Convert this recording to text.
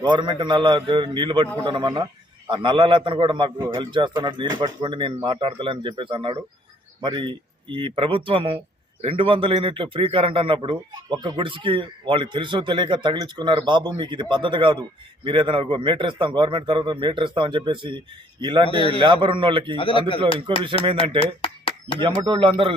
Government నల్ల నీళ్లు పట్టుకుంటున్నామన్నా, ఆ నల్లాల అతను కూడా మాకు హెల్ప్ చేస్తున్నాడు, నీళ్లు పట్టుకోండి నేను మాట్లాడతలేని చెప్పేసి అన్నాడు. మరి ఈ ప్రభుత్వము 200 యూనిట్లు ఫ్రీ కరెంట్ అన్నప్పుడు ఒక్క గుడిసికి వాళ్ళకి తెలుసో తెలియక తగిలించుకున్నారు. బాబు మీకు ఇది పద్ధతి కాదు, మీరు ఏదైనా ఒక మీటర్ ఇస్తాం, గవర్నమెంట్ తర్వాత మీటర్ ఇస్తాం అని చెప్పేసి ఇలాంటి లేబర్ ఉన్న వాళ్ళకి. అందులో ఇంకో విషయం ఏంటంటే ఈ ఎమ్మటోళ్ళు అందరూ.